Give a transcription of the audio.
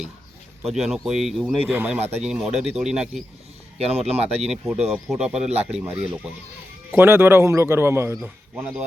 પછી એનો કોઈ એવું નહીં થયું. અમારી માતાજીની મોડરી તોડી નાખી કે એનો મતલબ માતાજીની ફોટો પર લાકડી મારી એ લોકોએ. કોના દ્વારા હુમલો કરવામાં આવ્યો હતો? કોના દ્વારા?